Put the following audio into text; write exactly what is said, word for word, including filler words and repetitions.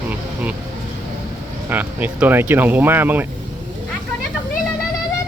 อืมอืม อ่ะนี่ตัวไหนกินของพูม่าบ้างเนี่ย อ่ะตัวนี้ตรงนี้เลยเลยเลยเลย